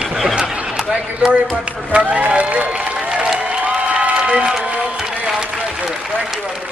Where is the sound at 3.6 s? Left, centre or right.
Right.